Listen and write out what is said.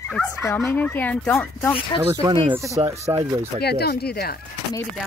It's filming again. Don't touch I was running it sideways like this. Yeah, don't do that. Maybe that.